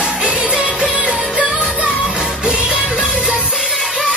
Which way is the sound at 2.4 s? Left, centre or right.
Right.